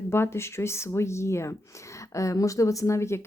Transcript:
Придбати щось своє. Можливо, це навіть.